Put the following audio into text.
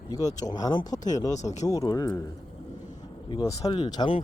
이거 조그마한 포트에 넣어서 겨울을 이거 살릴.